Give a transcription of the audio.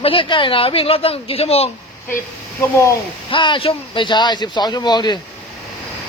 ไม่ใช่ใกล้นะ วิ่งรถตั้งกี่ชั่วโมง 10 ชั่วโมง 5 ชั่วโมงไม่ใช่12 ชั่วโมงดิ